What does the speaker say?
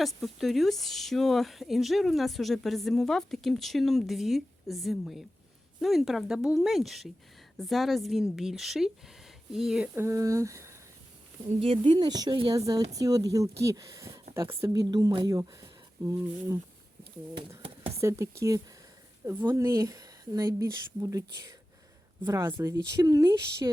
Раз повторюсь, що інжир у нас уже перезимував таким чином дві зими. Ну, він, правда, був менший. Зараз він більший. І єдине, що я за оці от гілки так собі думаю, все-таки вони найбільш будуть вразливі. Чим нижче,